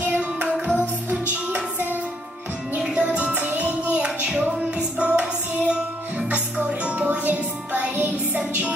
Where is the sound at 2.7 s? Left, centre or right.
Centre.